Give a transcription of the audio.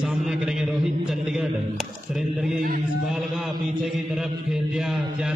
सामना करेंगे रोहित चंडीगढ़। सुरेंद्र की इस बॉल का पीछे की तरफ खेल दिया।